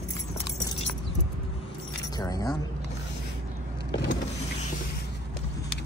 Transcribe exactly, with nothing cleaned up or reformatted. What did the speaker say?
Carrying on.